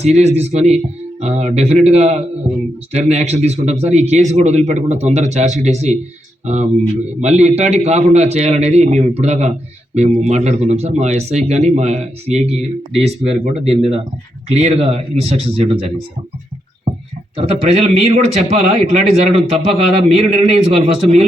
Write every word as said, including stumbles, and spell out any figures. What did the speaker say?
Serious తీసుకొని డెఫినెట్గా Stern action తీసుకుంటాం సార్. ఈ కేసు కూడా వదిలిపెట్టకుండా తొందరగా ఛార్జ్షీట్ వేసి ఆ, మళ్ళీ ఇట్లాంటి కాకుండా చేయాలనేది మేము ఇప్పటిదాకా మేము మాట్లాడుకున్నాం సార్. మా ఎస్ఐకి కానీ మా సిఐకి, డిఎస్పీ గారికి కూడా దీని మీద క్లియర్గా ఇన్స్ట్రక్షన్స్ ఇవ్వడం జరిగింది సార్. తర్వాత ప్రజలు మీరు కూడా చెప్పాలా, ఇట్లాంటివి జరగడం తప్ప కాదా, మీరు నిర్ణయించుకోవాలి ఫస్ట్ మీరు.